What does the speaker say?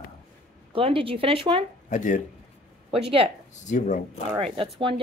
Glenn, did you finish one? I did. What'd you get? 0. All right, that's one.